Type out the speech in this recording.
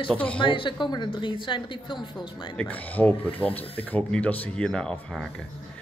Volgens mij komen er drie. Het zijn drie films volgens mij. Ik hoop het, want ik hoop niet dat ze hierna afhaken.